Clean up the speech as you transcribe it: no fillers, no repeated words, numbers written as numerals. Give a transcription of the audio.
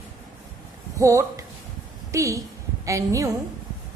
Hot, tea and new.